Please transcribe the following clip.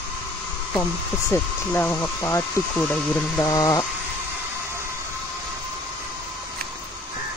Pump settle அவங்க பாட்டி கூட இருந்தா.